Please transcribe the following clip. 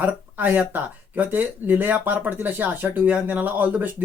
आहे आता किंवा ते लीलया पार पडतील अशी आशा ठेवूया आणि त्यांना all the best.